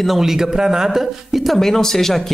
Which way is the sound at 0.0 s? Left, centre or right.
Centre.